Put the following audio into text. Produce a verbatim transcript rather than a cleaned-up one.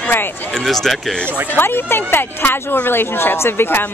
Right. In this decade. Why do you think that casual relationships have become